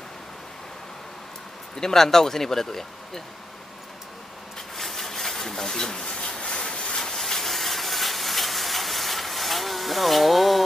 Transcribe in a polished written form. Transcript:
Jadi merantau ke sini Pak Datuk ya? Ya. Bintang film. Oh.